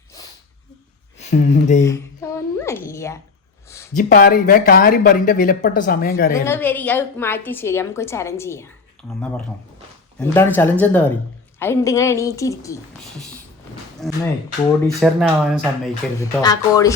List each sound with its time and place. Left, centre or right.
1.2 s speech: left
1.8 s a sound: centre
3.9 s speech: left
6.3 s a woman's voice: centre
10.2 s a woman's voice: centre
16.4 s a woman's voice: centre